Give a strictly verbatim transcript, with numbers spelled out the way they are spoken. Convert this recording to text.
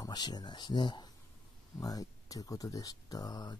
かもしれないですね。はい、ということでした。